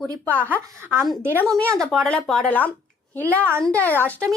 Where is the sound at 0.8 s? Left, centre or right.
Right.